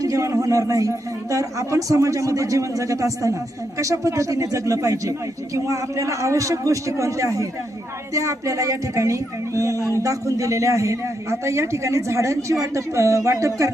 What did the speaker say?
घेवाण होणार नाही. तर आपण समाजामध्ये जीवन जगत असताना कशा पद्धतीने जगलं पाहिजे किंवा आपल्याला आवश्यक गोष्टी कोणत्या आहेत, त्या आपल्याला या ठिकाणी दाखवून दिलेल्या आहेत. आता या ठिकाणी झाडांची वाटप.